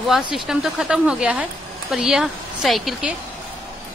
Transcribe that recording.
वह सिस्टम तो ख़त्म हो गया है, पर यह साइकिल के।